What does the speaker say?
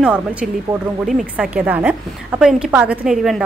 Normal chilli പൗഡറും കൂടി mix ആക്കിയതാണ്. അപ്പോൾ എനിക്ക് പാകത്തിന് എരിവുണ്ടാവും.